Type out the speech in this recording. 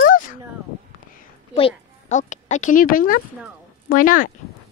No. Wait, okay, can you bring them? No. Why not?